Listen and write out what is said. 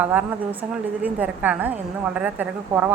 സാധാരണ ദിവസങ്ങളിൽ ഇതിലും തിരക്കാണ്. ഇന്ന് വളരെ തിരക്ക് കുറവാണ്.